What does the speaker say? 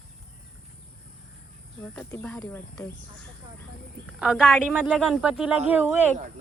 बघ किती भारी वाटतंय. गाडीमधल्या गणपतीला घेऊ एक.